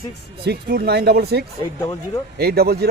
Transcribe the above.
62966 800 800।